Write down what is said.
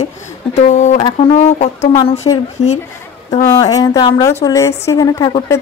তো এখনও কত মানুষের ভিড়। তো আমরাও চলে এসেছি এখানে ঠাকুরটা।